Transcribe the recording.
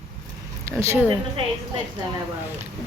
చూడు. చిన్న సైజు తెచ్చినా బాబు.